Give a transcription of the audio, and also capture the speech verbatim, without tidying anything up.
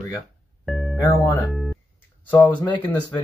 Here we go. Marijuana. So I was making this video.